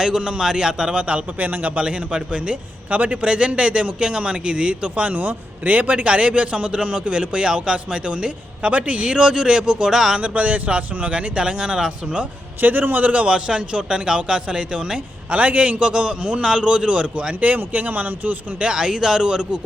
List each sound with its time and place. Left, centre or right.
0.3 s speech: right
0.9 s speech: right
1.4 s speech: right
2.9 s speech: right
5.1 s a man's voice: right
6.1 s speech: right
6.5 s speech: right
10.2 s speech: right
12.6 s a man's voice: right
13.2 s speech: right
14.9 s a man's voice: right
15.8 s speech: right
17.4 s speech: right
18.6 s speech: right